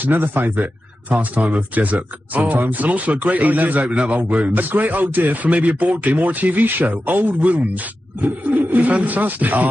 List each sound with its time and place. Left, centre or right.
0.0 s speech: right
1.0 s speech: right